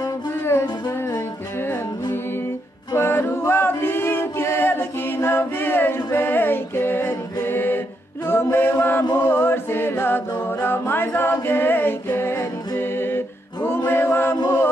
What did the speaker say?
Não vejo bem, quero ir para o altinho que é daqui não vejo bem, quero ver o meu amor, se ele adora mais alguém, quero ver o meu amor.